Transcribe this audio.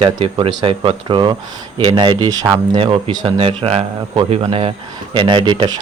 জাতীয় পরিচয়পত্র, এনআইডি সামনে ও পিছনের কপি, মানে এনআইডিটা।